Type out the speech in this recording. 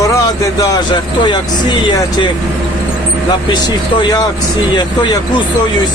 Поради даже, хто як сіє, чи напишіть, хто як сіє, хто яку сою.